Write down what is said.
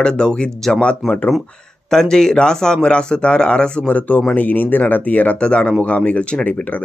தௌஹித் ஜமாத் மற்றும் தஞ்சை ராசா மிராசுதார் அரசு மருத்துவமனை இணைந்து நடத்திய இரத்த தான முகாம் நிகழ்ச்சி நடைபெற்றது.